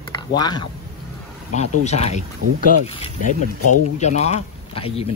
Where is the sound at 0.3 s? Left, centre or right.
Centre.